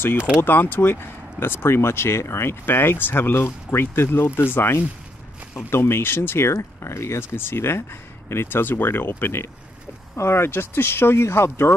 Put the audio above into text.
So you hold on to it. That's pretty much it. All right. Bags have a little great little design of Dalmatians here. All right, you guys can see that. And it tells you where to open it. All right, just to show you how durable.